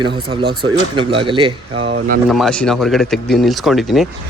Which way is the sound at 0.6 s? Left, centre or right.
Centre.